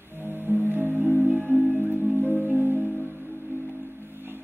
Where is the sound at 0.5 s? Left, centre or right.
Right.